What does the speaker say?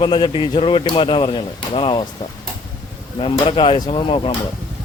എന്താ വെച്ചാൽ ടീച്ചറോട് വെട്ടി മാറ്റാൻ പറഞ്ഞത്. അതാണ് അവസ്ഥ. മെമ്പറെ കാര്യക്ഷമത നോക്കണം നമ്മൾ.